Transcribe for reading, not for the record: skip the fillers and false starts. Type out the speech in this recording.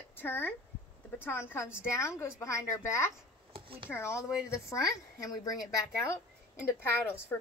Turn, the baton comes down, goes behind our back. We turn all the way to the front and we bring it back out into paddles for